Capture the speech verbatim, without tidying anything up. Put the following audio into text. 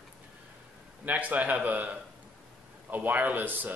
Next, I have a, a wireless uh,